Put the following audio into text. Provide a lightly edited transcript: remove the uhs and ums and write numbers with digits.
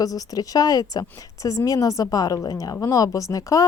Зустрічається, це зміна забарвлення. Воно або зникає,